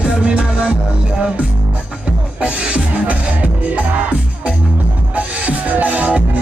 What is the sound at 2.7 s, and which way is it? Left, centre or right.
Music, right.